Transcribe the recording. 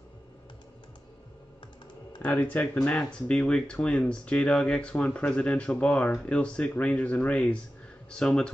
Audi Tech the Nats, B-Wig Twins, J-Dog X1 Presidential Bar, Illsick Rangers and Rays, Soma.